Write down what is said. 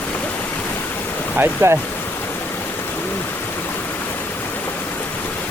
आहेत काय?